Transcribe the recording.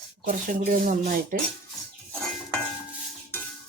കുറച്ചും കൂടി ഒന്ന് നന്നായിട്ട്.